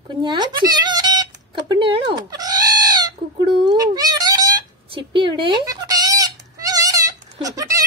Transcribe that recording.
കുഞ്ഞാച്ചി കപ്പുണ്ണി വേണോ? കുക്കുടൂ ചിപ്പി എവിടെ?